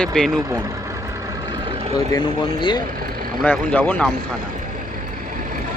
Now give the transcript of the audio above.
বেনুবন। তো ওই বেনুবন দিয়ে আমরা এখন যাব নামখানা।